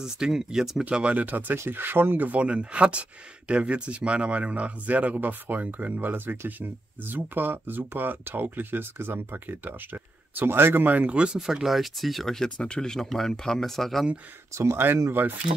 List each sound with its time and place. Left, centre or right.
0.0 s speech: centre
0.8 s speech: right
2.2 s speech: right
10.9 s speech: right
11.3 s speech: centre
12.4 s speech: centre
15.0 s speech: right